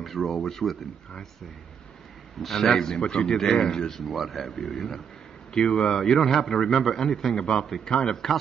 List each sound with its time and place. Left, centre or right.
0.0 s a man's voice: centre
2.4 s a man's voice: centre
4.1 s a man's voice: centre
5.5 s speech: centre
5.9 s a man's voice: centre
7.3 s speech: left